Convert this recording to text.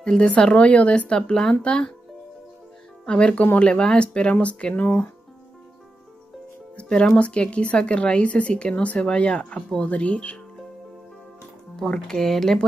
El desarrollo de esta planta. A ver cómo le va. Esperamos que no. Esperamos que aquí saque raíces y que no se vaya a podrir. Porque le he